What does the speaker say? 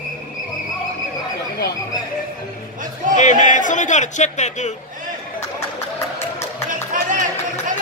Hey, man, somebody got to check that dude.